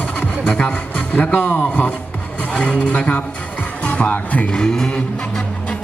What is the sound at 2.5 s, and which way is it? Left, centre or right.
Speech, left.